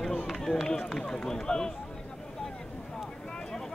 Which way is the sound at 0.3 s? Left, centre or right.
Centre.